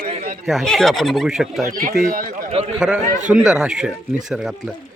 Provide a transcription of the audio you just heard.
हे हास्य आपण बघू शकता, किती खरं सुंदर हास्य निसर्गातलं.